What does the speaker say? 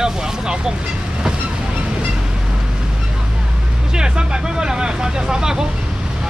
无人要共我讲者。不是300块个人啊，三只300块。